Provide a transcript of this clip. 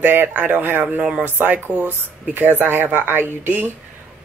That I don't have normal cycles because I have an IUD.